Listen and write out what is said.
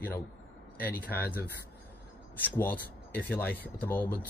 any kind of squad, if you like, at the moment.